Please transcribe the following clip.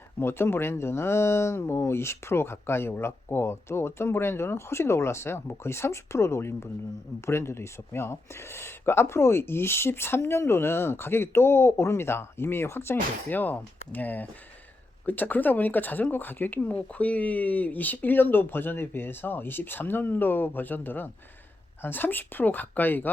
뭐 어떤 브랜드는 뭐 20% 가까이 올랐고 또 어떤 브랜드는 훨씬 더 올랐어요. 뭐 거의 30%도 올린 브랜드도 있었고요. 그러니까 앞으로 23년도는 가격이 또 오릅니다. 이미 확정이 됐고요. 예. 그러다 보니까 자전거 가격이 뭐 거의 21년도 버전에 비해서 23년도 버전들은 한 30% 가까이가.